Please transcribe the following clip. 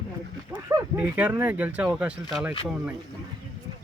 డీకేఆర్నే గెలిచే అవకాశాలు చాలా ఎక్కువ ఉన్నాయి.